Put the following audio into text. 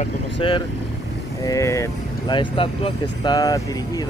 Conocer la estatua que está dirigida.